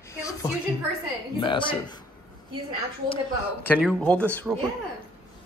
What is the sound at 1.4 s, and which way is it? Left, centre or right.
Speech, centre.